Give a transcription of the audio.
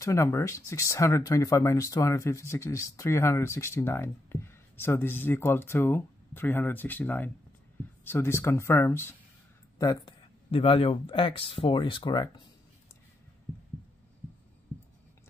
Two numbers, 625 minus 256 is 369. So this is equal to 369. So this confirms that the value of x4 is correct.